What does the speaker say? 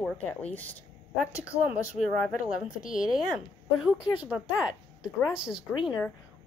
At least. Back to Columbus, we arrive at 11:58 a.m. But who cares about that? The grass is greener.